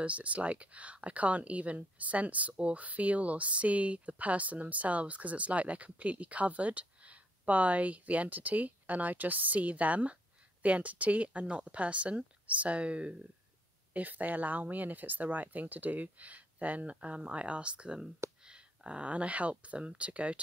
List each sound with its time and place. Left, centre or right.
0.0 s speech: right
13.9 s speech: right